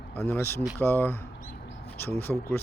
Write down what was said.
안녕하십니까. 정성굴.